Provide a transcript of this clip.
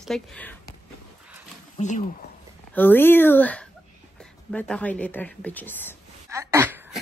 It's like, Ew. Ew. But okay later, bitches.